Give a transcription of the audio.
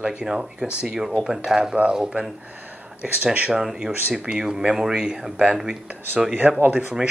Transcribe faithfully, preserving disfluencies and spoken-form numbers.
Like, you know, you can see your open tab, uh, open extension, your C P U, memory, bandwidth. So you have all the information.